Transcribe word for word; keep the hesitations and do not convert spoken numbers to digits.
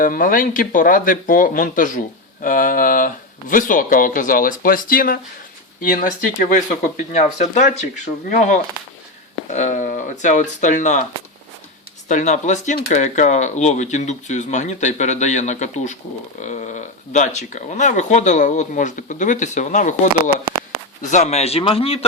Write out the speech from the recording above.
Маленькі поради по монтажу. Е, висока оказалась пластина, і настільки високо піднявся датчик, що в нього е, оця от стальна, стальна пластинка, яка ловить індукцію з магніта і передає на катушку е, датчика, вона виходила, от можете подивитися, вона виходила за межі магніта.